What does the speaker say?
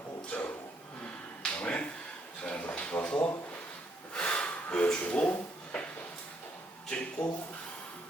자르고, 그다음에 자연스럽게 가서 보여주고 찍고.